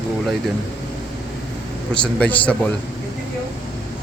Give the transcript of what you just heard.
Gulay din. Fruits and vegetable.